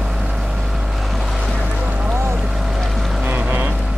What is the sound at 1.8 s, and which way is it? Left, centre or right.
Boat, right.